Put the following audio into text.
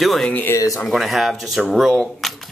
Doing is I'm going to have just a real